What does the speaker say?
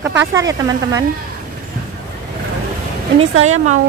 Ke pasar ya teman-teman. Ini saya mau